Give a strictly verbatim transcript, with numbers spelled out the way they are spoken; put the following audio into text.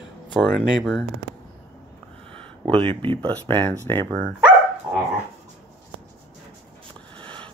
For a neighbor? Will you be Busman's neighbor?